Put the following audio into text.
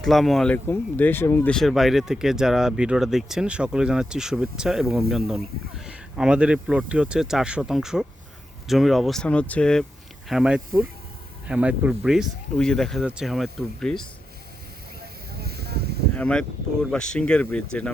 আসসালামু আলাইকুম। দেশ এবং দেশের বাইরে থেকে যারা ভিডিওটা দেখছেন সকলে জানাচ্ছি শুভেচ্ছা এবং অভিনন্দন। আমাদের এই প্লটটি হচ্ছে 4 শতাংশ জমির অবস্থান হচ্ছে হেমায়েতপুর, হেমায়েতপুর ব্রিজ। ওই যে দেখা যাচ্ছে হেমায়েতপুর ব্রিজ, হেমায়েতপুর বা সিংহের ব্রিজ যে নামে।